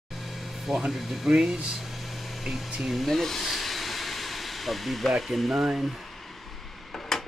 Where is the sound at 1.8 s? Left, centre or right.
Centre.